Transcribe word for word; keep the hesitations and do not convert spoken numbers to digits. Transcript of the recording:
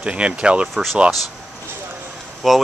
To hand Cal their first loss? Well,